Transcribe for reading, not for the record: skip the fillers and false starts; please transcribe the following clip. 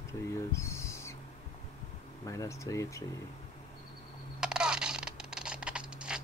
To use -33.